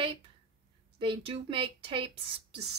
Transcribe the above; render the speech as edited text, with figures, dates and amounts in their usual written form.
Tape. They do make tape specifically.